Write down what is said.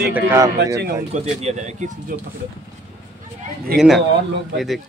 तो का बचेंगे उनको दे दिया जाए किस जो पकड़ो। ये ना, ये देख।